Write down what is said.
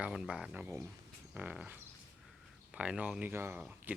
9,000 บาทนะครับผม ภายนอกนี่ก็กิ